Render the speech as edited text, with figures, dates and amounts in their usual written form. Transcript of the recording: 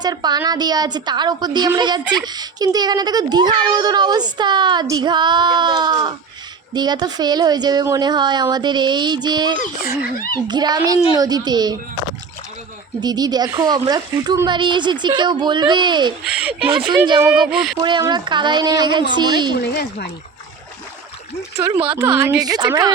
আর পানা দেওয়া আছে, তার উপর দিয়ে আমরা যাচ্ছি। কিন্তু এখানে দেখো দীঘার মতন অবস্থা। দীঘা দীঘা তো ফেল হয়ে যাবে মনে হয় আমাদের এই যে গ্রামীণ নদীতে। দিদি দেখো, আমরা কুটুম বাড়ি এসেছি, কেউ বলবে? নতুন জামা কাপড় পরে আমরা কাদায় নেমে গেছি। তোর মা তো আগে গেছে। আমরা।